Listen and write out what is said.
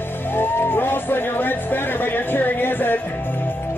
Roslyn, your red's better, but your cheering isn't.